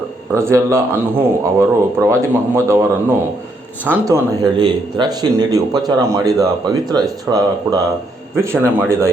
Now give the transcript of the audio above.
ರಜಿಯಲ್ಲಾ ಅನ್ಹು ಅವರು ಪ್ರವಾದಿ ಮೊಹಮ್ಮದ್ ಅವರನ್ನು ಸಾಂತ್ವನ ಹೇಳಿ, ದ್ರಾಕ್ಷಿ ನೀಡಿ ಉಪಚಾರ ಮಾಡಿದ ಪವಿತ್ರ ಸ್ಥಳ ಕೂಡ ವೀಕ್ಷಣೆ ಮಾಡಿದ.